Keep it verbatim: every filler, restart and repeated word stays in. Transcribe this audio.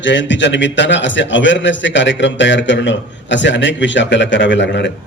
जयंतीच्या निमित्तानं असे अवेअरनेसचे कार्यक्रम तयार करणं, असे अनेक विषय आपल्याला करावे लागणार आहे.